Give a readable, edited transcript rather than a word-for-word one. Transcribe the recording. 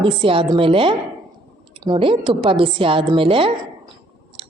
ಬಿಸಿ ಆದಮೇಲೆ ನೋಡಿ, ತುಪ್ಪ ಬಿಸಿ ಆದಮೇಲೆ.